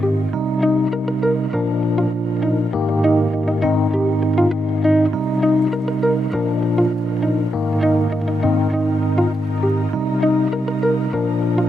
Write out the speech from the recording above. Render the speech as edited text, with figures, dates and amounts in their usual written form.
(no speech)